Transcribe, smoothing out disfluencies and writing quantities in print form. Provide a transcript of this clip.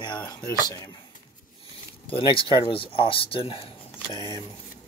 Yeah, they're the same. The next card was Austin. Same.